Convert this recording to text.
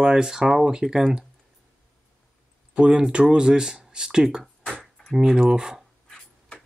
Realize how he can put in through this stick middle of.